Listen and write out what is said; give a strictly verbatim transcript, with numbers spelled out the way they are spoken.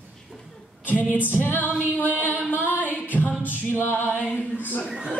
Can you tell me where my country lies?